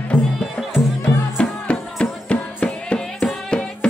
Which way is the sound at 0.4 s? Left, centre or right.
Centre.